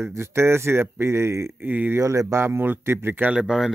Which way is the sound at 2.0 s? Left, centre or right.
Right.